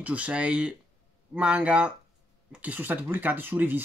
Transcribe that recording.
Josei, manga che sono stati pubblicati su riviste.